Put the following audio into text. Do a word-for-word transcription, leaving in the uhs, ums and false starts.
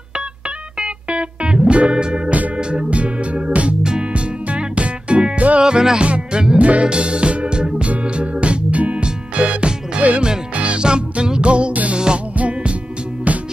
Love and happiness. But wait a minute, something's going wrong.